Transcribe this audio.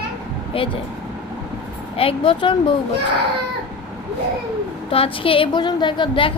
এই যে এক বচন, বহু বচন। তো আজকে এ পর্যন্ত। দেখা।